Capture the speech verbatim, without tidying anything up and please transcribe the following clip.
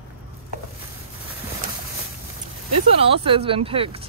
This one also has been picked.